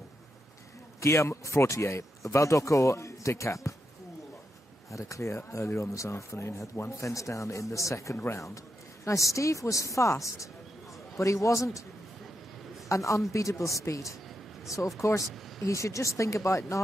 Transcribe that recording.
Guillaume Frottier, Valdocco de Cap. Had a clear earlier on this afternoon, had one fence down in the second round. Now, Steve was fast, but he wasn't an unbeatable speed. So, of course, he should just think about now.